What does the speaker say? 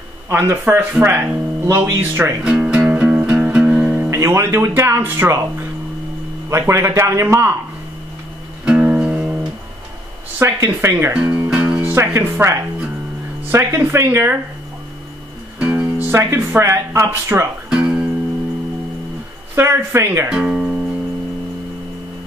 On the first fret, low E string. And you want to do a downstroke, like when I got down on your mom. Second finger, second fret, second finger, second fret, upstroke. Third finger.